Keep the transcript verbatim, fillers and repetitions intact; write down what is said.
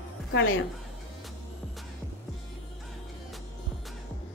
കളയാം.